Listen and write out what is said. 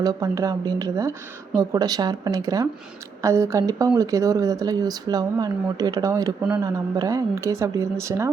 பண்ணுறேன் அப்படின்றத உங்கள் கூட ஷேர் பண்ணிக்கிறேன். அது கண்டிப்பாக உங்களுக்கு ஏதோ ஒரு விதத்தில் யூஸ்ஃபுல்லாகவும் அண்ட் மோட்டிவேட்டடாகவும் இருக்கும்னு நான் நம்புகிறேன். இன்கேஸ் அப்படி இருந்துச்சுன்னா.